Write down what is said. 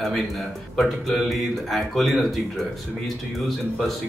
Particularly cholinergic drugs, we used to use in first 6